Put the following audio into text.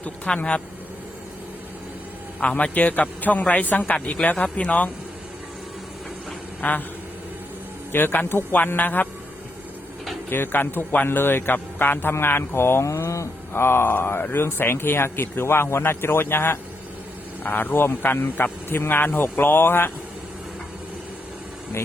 ทุกท่านครับ มาเจอกับช่องไร้สังกัดอีกแล้วครับพี่น้อง เจอกันทุกวันนะครับ เจอกันทุกวันเลยกับการทำงานของ เรื่องแสงเคหกิจหรือว่าหัวหน้าจรดนะฮะ ร่วมกันกับทีมงาน6ล้อฮะ